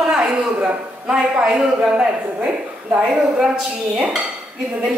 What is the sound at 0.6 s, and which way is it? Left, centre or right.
A man's voice, right.